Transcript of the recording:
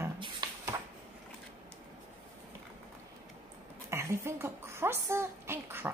Elephant got crosser and crosser.